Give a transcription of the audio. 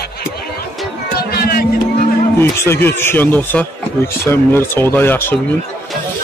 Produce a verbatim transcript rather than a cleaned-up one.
Bu ikkisi ko'p tushgan bo'lsa, bu ikkisi ham savdo yaxshi bugun.